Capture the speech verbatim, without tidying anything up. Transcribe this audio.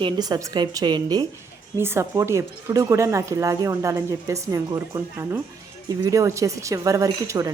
చేయండి, సబ్స్క్రైబ్ చేయండి. మీ సపోర్ట్ ఎప్పుడూ కూడా నాకు ఇలాగే ఉండాలని చెప్పేసి నేను కోరుకుంటున్నాను. ఈ వీడియో వచ్చేసి చివరి వరకు చూడండి.